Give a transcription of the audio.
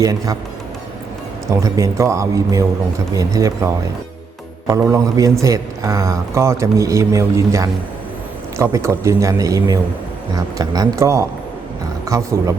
ยนครับ ลงทะเบียนก็เอาอีเมลลงทะเบียนให้เรียบร้อย พอเราลงทะเบียนเสร็จก็จะมีอีเมลยืนยัน ก็ไปกดยืนยันในอีเมลนะครับ จากนั้นก็เข้าสู่ระบบ